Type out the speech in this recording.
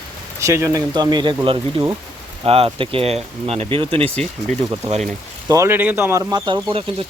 সেই জন্য কিন্তু আমি রেগুলার ভিডিও থেকে মানে বিরত নিছি, ভিডিও করতে পারি নাই। তো অলরেডি কিন্তু আমার মাথার উপরে কিন্তু।